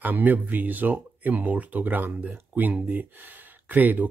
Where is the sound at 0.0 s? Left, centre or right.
Right.